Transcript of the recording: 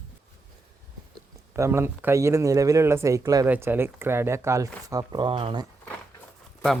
ഇപ്പോൾ നമ്മളെ കയ്യിൽ നിലവിലുള്ള സൈക്കിൾ ഏതാ വെച്ചാൽ ക്രാഡിയാക്ക് ആൽഫ പ്രോ ആണ്. ഇപ്പോൾ.